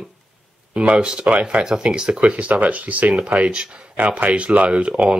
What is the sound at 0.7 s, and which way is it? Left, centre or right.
Speech, right.